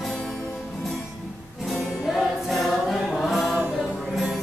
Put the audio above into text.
Tell them of the